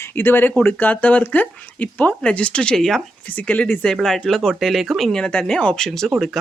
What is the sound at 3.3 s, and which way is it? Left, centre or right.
Speech, left.